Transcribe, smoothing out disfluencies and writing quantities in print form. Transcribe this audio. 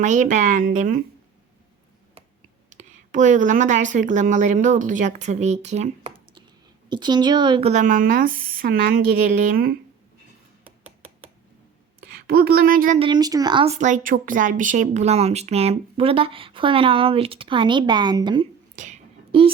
Beğendim. Bu uygulama ders uygulamalarımda olacak tabii ki. İkinci uygulamamız, hemen girelim. Bu uygulamayı önceden denemiştim ve asla çok güzel bir şey bulamamıştım. Yani burada Formen Mobil Kütüphaneyi beğendim.